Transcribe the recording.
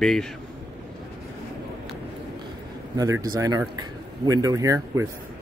Beige. Another Designarch window here with